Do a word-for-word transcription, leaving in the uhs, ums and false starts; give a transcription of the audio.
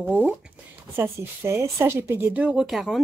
Ça, c'est fait. Ça, j'ai payé deux euros quarante.